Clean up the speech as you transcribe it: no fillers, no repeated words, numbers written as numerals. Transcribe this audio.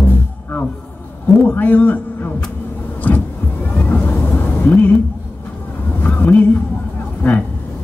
เอา กูใครมึงอะ เอา มานี่ดิ มานี่ดิ ได้